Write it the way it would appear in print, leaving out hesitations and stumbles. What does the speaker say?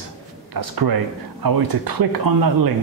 That's great. I want you to click on that link.